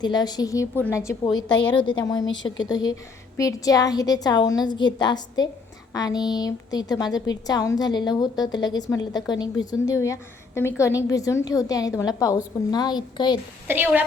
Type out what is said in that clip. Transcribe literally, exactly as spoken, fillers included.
तिला अशी ही पुरणाची पोळी तयार होते. त्यामुळे मी शक्यतो हे पीठ जे आहे ते चाळूनच घेत असते. आणि तिथं माझं पीठ चाळून झालेलं होतं, तर लगेच म्हटलं तर कणिक भिजून देऊया. तर मी कणिक भिजून ठेवते आणि तुम्हाला पाऊस पुन्हा इतकं येतो. तर एवढ्या.